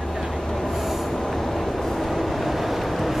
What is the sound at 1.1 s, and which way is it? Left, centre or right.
Vehicle, centre.